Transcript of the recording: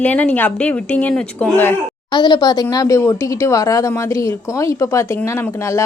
இல்லைன்னா நீங்கள் அப்படியே விட்டீங்கன்னு வச்சுக்கோங்க, அதில் பார்த்தீங்கன்னா அப்படியே ஒட்டிக்கிட்டு வராத மாதிரி இருக்கும். இப்போ பார்த்தீங்கன்னா நமக்கு நல்லா